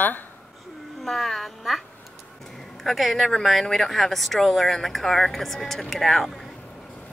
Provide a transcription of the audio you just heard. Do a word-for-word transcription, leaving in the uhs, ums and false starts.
Mama. Okay, never mind. We don't have a stroller in the car 'cause we took it out.